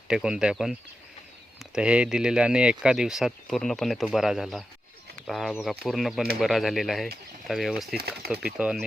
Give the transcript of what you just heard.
ते कोणत्या पण. तर हे दिलेलं आणि एका दिवसात पूर्णपणे तो बरा झाला. आता हा बघा, पूर्णपणे बरा झालेला आहे. आता व्यवस्थित खातो पितो आणि.